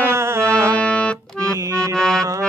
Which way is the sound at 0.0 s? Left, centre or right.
Right.